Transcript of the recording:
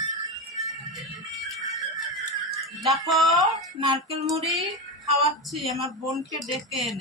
দেখো নারকেল মুড়ি খাওয়াচ্ছি আমার বোনকে ডেকে এনে।